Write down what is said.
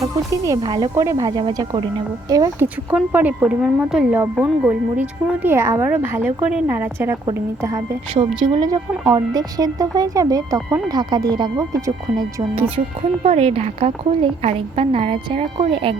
কুচি দিয়ে ভালো করে ভাজা ভাজা করে নেব। এবার কিছুক্ষণ পরে পরিমাণ মতো লবণ, গোলমরিচ গুঁড়ো দিয়ে আবারও ভালো করে নাড়াচাড়া করে নিতে হবে। সবজিগুলো যখন অর্ধেক সেদ্ধ হয়ে যাবে তখন ঢাকা দিয়ে রাখবো কিছুক্ষণের জন্য। কিছুক্ষণ পরে ঢাকা খুলে আরেকবার নাড়াচাড়া করে এক